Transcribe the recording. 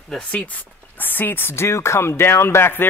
The seats do come down back there.